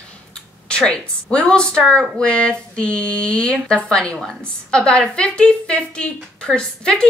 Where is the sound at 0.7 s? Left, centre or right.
Centre.